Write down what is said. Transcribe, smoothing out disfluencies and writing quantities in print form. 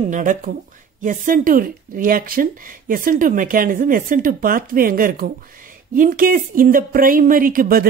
நடக்கும். SN2 reaction, SN2 mechanism, SN2 pathway எங்கே இருக்கும்? இன்கேஸ் இந்த பிரைமரிக்கு பதில்.